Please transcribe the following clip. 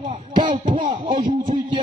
Quel poids aujourd'hui qui est